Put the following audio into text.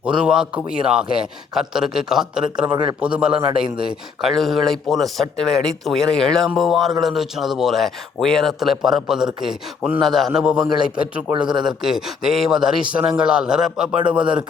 உருவாக்குவீராக. கர்த்தருக்கு காத்திருக்கிறவர்கள் புதுபலன் அடைந்து கழுகுகளைப் போல சட்டிலை அடித்து உயர எழும்புவார்கள் என்று சொன்னது போல, உயரத்தில் பறப்பதற்கு, உன்னத அனுபவங்களை பெற்றுக்கொள்கிறதற்கு, தேவ தரிசனங்களால் நிரப்பப்படுவதற்கு.